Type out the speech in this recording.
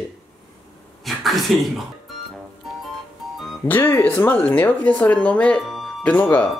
ゆっくりでいいの？まず寝起きでそれ飲めるのが。